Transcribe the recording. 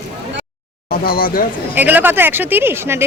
এগুলো কত, 130 না?